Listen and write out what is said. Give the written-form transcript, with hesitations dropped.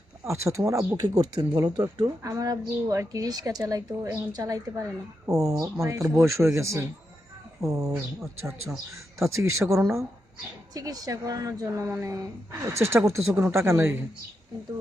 আচ্ছা, তোমার আব্বু কি করতেন বলো তো একটু? আমার আব্বু আর কি রিক্সা চালাইতো, এখন চালাইতে পারে না। ও, মানে তার বয়স হয়ে গেছে। ও আচ্ছা আচ্ছা, তার চিকিৎসা করো না? চিকিৎসা করানোর জন্য মানে চেষ্টা করতেছো, কোনো টাকা নেই? কিন্তু।